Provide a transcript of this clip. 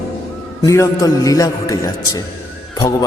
নিরন্তর লীলা ঘটে যাচ্ছে। ভগবান।